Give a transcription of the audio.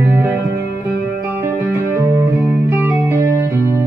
(no speech)